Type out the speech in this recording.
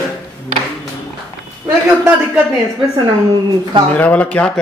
मेरे को उतना दिक्कत नहीं है इसमें। मेरा वाला क्या।